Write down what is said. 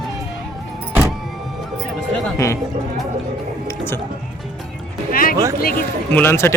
चल. मुलांसाठी.